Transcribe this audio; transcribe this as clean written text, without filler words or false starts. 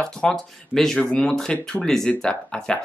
30, mais je vais vous montrer toutes les étapes à faire.